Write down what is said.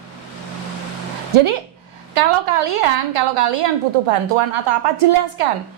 Jadi kalau kalian butuh bantuan atau apa, jelaskan.